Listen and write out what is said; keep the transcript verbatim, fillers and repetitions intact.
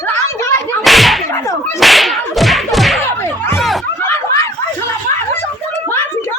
Ram.